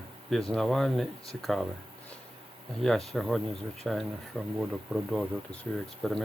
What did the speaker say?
Пізнавальне і цікаве. Я сьогодні, звичайно, що буду продовжувати свою експеримент.